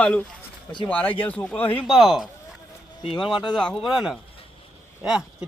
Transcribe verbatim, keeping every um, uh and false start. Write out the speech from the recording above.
આલું. પછી મારા ઘેર છોકરો હિમ પાવ, ઈવન માટે તો રાખવું પડે ને. હે.